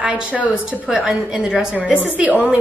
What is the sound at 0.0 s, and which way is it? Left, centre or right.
A woman's voice, centre.